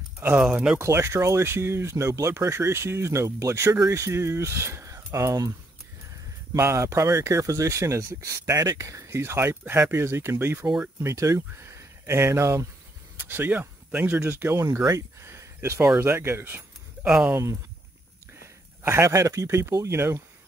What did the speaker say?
No cholesterol issues, no blood pressure issues, no blood sugar issues. My primary care physician is ecstatic. He's happy as he can be for it. Me too. And so yeah, things are just going great as far as that goes. I have had a few people, you know,